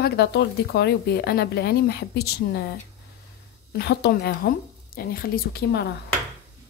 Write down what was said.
هكذا طول ديكوريو بيه. أنا بالعاني ما حبيتش نحطو معاهم، يعني خليته كيما راه.